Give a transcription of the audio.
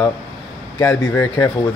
Got to be very careful with